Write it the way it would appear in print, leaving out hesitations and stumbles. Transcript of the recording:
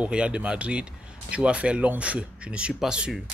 Au Real de Madrid, tu vas faire long feu. Je ne suis pas sûr.